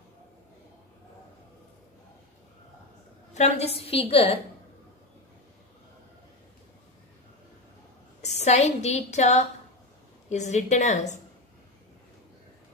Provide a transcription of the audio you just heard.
From this figure, sin theta is written as